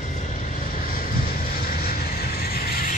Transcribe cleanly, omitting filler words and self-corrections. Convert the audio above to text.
(no speech)